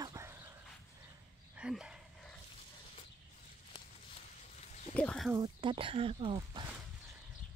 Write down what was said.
หั้น เดี๋ยวเฮาตัดฮากออก